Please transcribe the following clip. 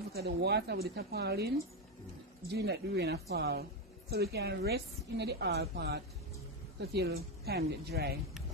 Because the water with the tarpaulin during that the rain fall. So we can rest in the all part until time get dry.